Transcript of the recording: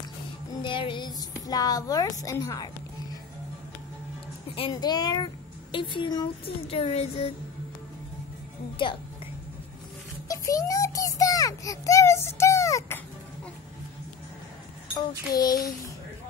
And there is flowers and heart. And there, if you notice, there is a duck. If you notice that, there is a duck. Okay.